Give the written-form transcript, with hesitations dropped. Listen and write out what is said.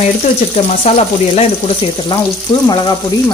எடுத்து வச்சிருக்க மசாலா பொடியெல்லாம் இது கூட சேர்த்துடலாம். உப்பு, மிளகா பொடி,